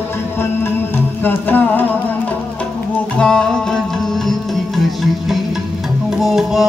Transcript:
बचपन का सावन, वो कागज की कश्ती, वो।